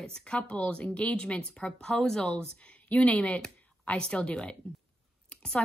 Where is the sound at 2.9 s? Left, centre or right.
Left.